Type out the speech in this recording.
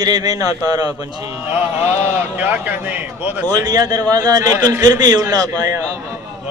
में नाकारा पंछी। क्या कहने, बहुत खोल दिया दरवाजा लेकिन फिर भी उड़ ना पाया।